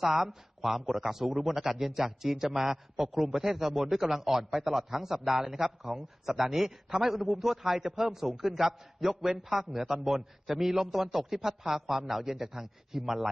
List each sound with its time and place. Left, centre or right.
0.0 s a man's voice: centre